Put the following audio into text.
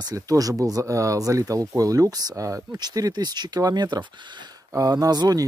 Тоже был залит Лукойл Люкс, ну, 4000 километров. На Озоне.